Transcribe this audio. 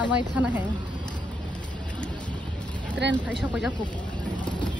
Mai thana hai. Train phai sokoi jakhu.